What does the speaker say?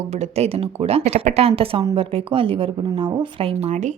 ಹೋಗ್ಬಿಡುತ್ತೆ. ಇದನ್ನು ಕೂಡ ಚಟಪಟ ಅಂತ ಸೌಂಡ್ ಬರಬೇಕು, ಅಲ್ಲಿವರೆಗೂ ನಾವು ಫ್ರೈ ಮಾಡಿ.